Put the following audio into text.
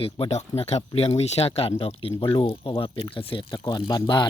ถืกบ่ดอกนะครับ เรื่องวิชาการดอกดินบ่รู้ เพราะว่าเป็นเกษตรกรบ้านๆ